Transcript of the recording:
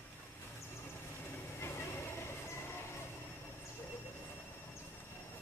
(no speech)